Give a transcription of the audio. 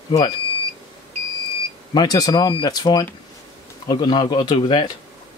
Right, maintenance alarm, that's fine. I've got to do with that.